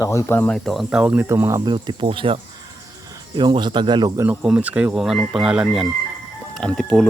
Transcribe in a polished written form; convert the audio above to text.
Kahoy pa naman ito. Ang tawag nito mga amigo, tiposa. Iwan ko sa Tagalog, ano comments kayo kung anong pangalan yan. Antipolo.